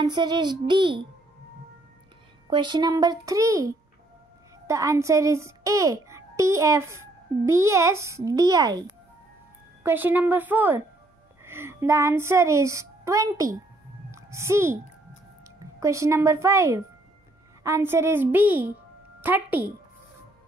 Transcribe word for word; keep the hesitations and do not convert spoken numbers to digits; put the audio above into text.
Answer is D. Question number three. The answer is A. T F B S D I. Question number four. The answer is twenty. C. Question number five. Answer is B. thirty.